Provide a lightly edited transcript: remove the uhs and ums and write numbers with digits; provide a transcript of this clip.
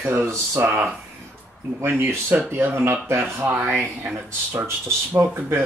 Because when you set the oven up that high and it starts to smoke a bit,